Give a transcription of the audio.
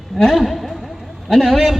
હે? અને હવે.